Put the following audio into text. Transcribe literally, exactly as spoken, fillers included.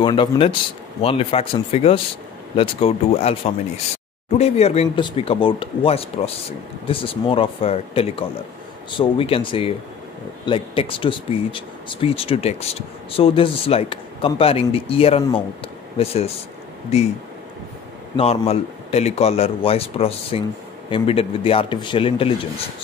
Two and a half minutes, only facts and figures. Let's go to Alpha Minis. Today we are going to speak about voice processing. This is more of a telecaller. So we can say like text to speech, speech to text. So this is like comparing the ear and mouth versus the normal telecaller voice processing embedded with the artificial intelligence.